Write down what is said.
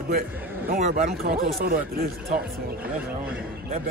But don't worry about it. I'm calling Coach Soto after this. Talk to him. That.